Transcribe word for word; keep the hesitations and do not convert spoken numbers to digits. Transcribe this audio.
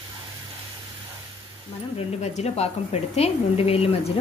మనం రెండు మధ్యలో పాకం పెడితే రెండు వేళ్ళ మధ్యలో.